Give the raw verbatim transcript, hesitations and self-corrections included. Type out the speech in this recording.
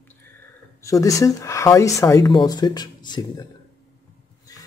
So this is high side MOSFET signal.